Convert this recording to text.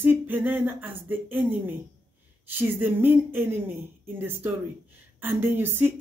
See Penninah as the enemy. She's the main enemy in the story. And then you see